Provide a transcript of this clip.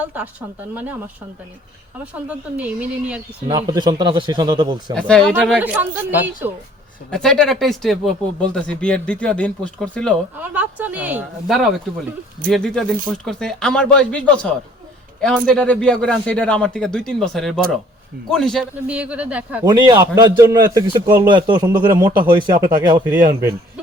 তার সন্তান মানে আমার সন্তানই। আমার সন্তান তো নেই, মেনে নিয়ে আর কিছু নেই। না, আপনাদের সন্তান আছে, সেই সন্তান তো বলছি আমরা। আমার আচ্ছা, এটার কোনো সন্তান নেই তো। আচ্ছা, এটার একটা স্টেপ বলতেছি। বিয়ের দ্বিতীয় দিন পোস্ট করছিল। আমার বাচ্চা নেই। দাঁড়াও একটু বলি। বিয়ের দ্বিতীয় দিন পোস্ট করছে, আমার বয়স 20 বছর, এখন যেটারে বিয়ে করে আনছে এটা আমার থেকে 2-3 বছরের বড়, কোন হিসাবে? বিয়ে করে দেখা। উনি আপনার জন্য এত কিছু করলো, এত সুন্দর করে মোটা হয়েছে, আপনি তাকে আবার ফিরিয়ে আনবেন।